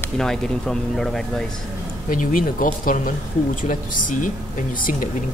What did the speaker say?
I getting from him a lot of advice. When you win a golf tournament, who would you like to see when you sing that winning